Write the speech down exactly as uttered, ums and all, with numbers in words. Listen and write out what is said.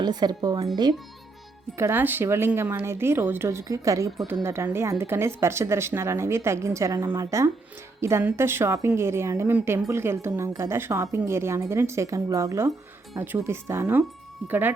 సరిపోవండి. ఇక్కడ శివలింగం అనేది రోజు రోజుకి కరిగిపోతుందటండి. అందుకనే స్పర్శ దర్శనాలు అనేవి తగ్గించారన్నమాట. ఇదంతా షాపింగ్ ఏరియా అండి. మేము టెంపుల్కి వెళ్తున్నాం కదా, షాపింగ్ ఏరియా అనేది నేను సెకండ్ బ్లాగ్లో చూపిస్తాను. ఇక్కడ.